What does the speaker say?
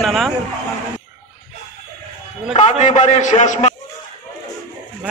না। কাজীবাড়ির শেষ।